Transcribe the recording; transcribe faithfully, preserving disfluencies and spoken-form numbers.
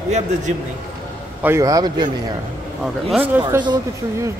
We have the Jimny. Oh, you have a Jimny here. Okay. Let, let's take a look at your used.